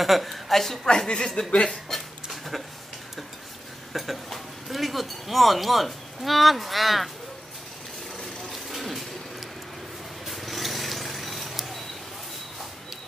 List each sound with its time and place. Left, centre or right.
0.0 s a woman's voice: centre
0.8 s speech: left
3.9 s speech: centre
8.5 s a sound: centre